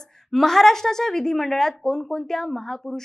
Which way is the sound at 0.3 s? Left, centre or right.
Centre.